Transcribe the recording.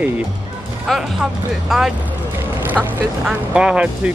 I have the crackers and I had two.